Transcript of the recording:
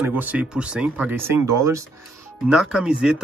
Negociei por 100, paguei 100 dólares na camiseta.